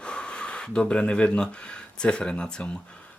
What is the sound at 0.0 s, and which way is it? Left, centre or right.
Speech, centre.